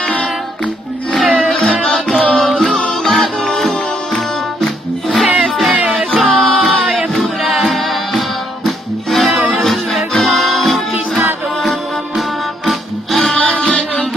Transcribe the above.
Leva a todo lado, Zezé joia pura, conquistado.